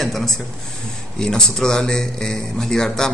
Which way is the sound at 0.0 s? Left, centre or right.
Centre.